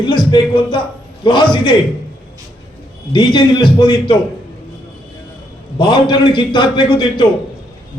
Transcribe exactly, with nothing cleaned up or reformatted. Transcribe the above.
ನಿಲ್ಲಿಸಬೇಕು ಅಂತ ಕ್ಲಾಸ್ ಇದೆ. ಡಿ ಜೆ ನಿಲ್ಲಿಸ್ಬೋದಿತ್ತು, ಬಾವುಟಗಳು ಕಿತ್ತಾಕ್ಬೇಕು ಅಂತಿತ್ತು.